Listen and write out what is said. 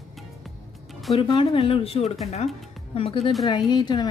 ഒരുപാട് വെള്ളം ഒഴിച്ചു കൊടുക്കണ്ട, നമുക്കിത് ഡ്രൈ ആയിട്ടാണ്.